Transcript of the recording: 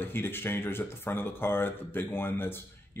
The heat exchangers at the front of the car, the big one that's